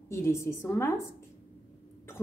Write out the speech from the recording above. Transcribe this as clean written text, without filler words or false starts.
Y laisser son masque.